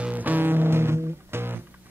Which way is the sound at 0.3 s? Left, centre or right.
Right.